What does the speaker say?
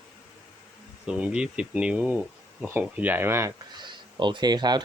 สูง 20 นิ้ว โอ้โหใหญ่มาก โอเคครับ